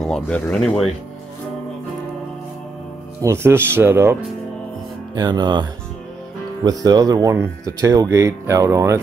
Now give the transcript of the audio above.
A lot better. Anyway, with this setup and with the other one, the tailgate out on it.